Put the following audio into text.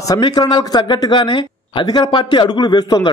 సమీకరణాలకు తగ్గట్టుగానే అధికార పార్టీ అడుగులు వేస్తోందట.